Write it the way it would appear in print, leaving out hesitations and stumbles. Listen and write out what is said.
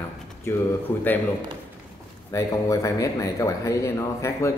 Chưa khui tem luôn. Đây con wifi mesh này các bạn thấy nó khác với.